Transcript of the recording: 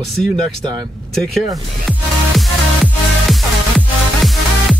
See you next time. Take care.